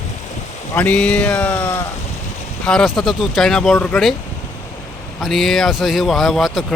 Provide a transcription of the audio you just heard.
आणि हा रस्ता जातो चायना बॉर्डरकडे आणि असं हे वाहतं.